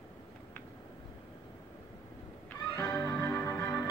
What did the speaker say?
(no speech)